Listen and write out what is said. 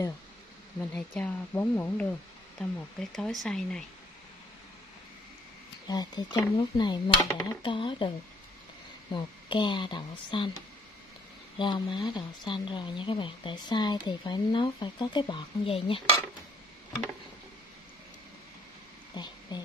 Đường mình hãy cho 4 muỗng đường trong một cái cối xay này. Rồi thì trong lúc này mình đã có được một ca đậu xanh, rau má đậu xanh rồi nha các bạn. Tại xay thì nó phải có cái bọt như vậy nha. Đây.